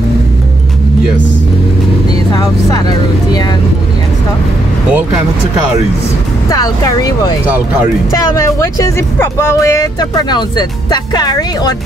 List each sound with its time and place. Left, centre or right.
2.3 s speech: centre
6.5 s speech: centre
7.4 s speech: centre
8.1 s speech: centre